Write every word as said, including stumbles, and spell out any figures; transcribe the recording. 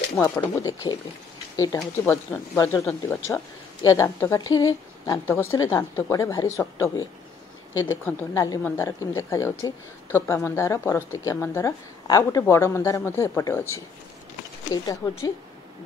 ମୁଁ ଆପଣଙ୍କୁ ଦେଖେଇବି। ଏଇଟା ହେଉଛି ବଜ୍ରତନ୍ତୀ ଗଛ। ୟା ଦାନ୍ତକାଠିରେ ଦାନ୍ତ ଘଷିଲେ ଦାନ୍ତ କୁଆଡ଼େ ଭାରି ଶକ୍ତ ହୁଏ। ଏ ଦେଖନ୍ତୁ, ନାଲି ମନ୍ଦାର କେମିତି ଦେଖାଯାଉଛି, ଥୋପା ମନ୍ଦାର, ପରସ୍ତିକିଆ ମନ୍ଦାର, ଆଉ ଗୋଟେ ବଡ଼ ମନ୍ଦାର ମଧ୍ୟ ଏପଟେ ଅଛି। ଏଇଟା ହେଉଛି।